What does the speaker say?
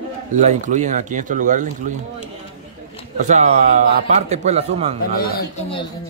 La incluyen aquí en estos lugares, la incluyen. O sea, aparte pues la suman.